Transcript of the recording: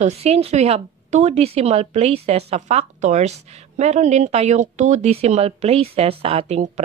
So since we have 2 decimal places sa factors, meron din tayong 2 decimal places sa ating